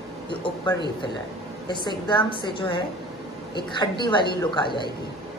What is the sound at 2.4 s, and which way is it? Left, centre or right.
A woman's voice, centre.